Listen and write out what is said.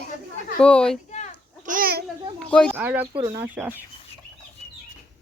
কই কই? আর রাগ করো না, আসো আসো।